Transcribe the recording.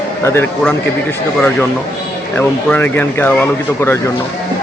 তাদের কোরআনকে বিকশিত করার জন্য এবং কোরআনের জ্ঞানকে আরও আলোকিত করার জন্য।